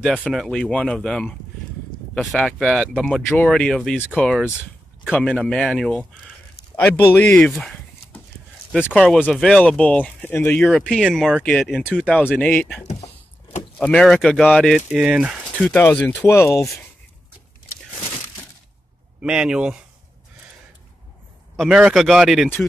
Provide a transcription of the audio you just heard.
Definitely one of them. The fact that the majority of these cars come in a manual. I believe this car was available in the European market in 2008. America got it in 2012. Manual. America got it in